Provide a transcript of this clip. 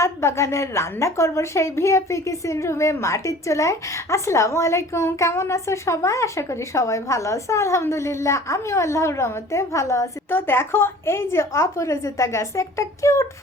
বাগানের রান্না করব সেই ভিআইপি কিচেন রুমে মাটির চুলায়। আসসালামু আলাইকুম, কেমন আছো সবাই? আশা করি সবাই ভালো আছো। আলহামদুলিল্লাহ, আমিও আল্লাহর রহমতে ভালো আছি। তো দেখো, এই যে অপরাজিতা গাছে একটা কিউট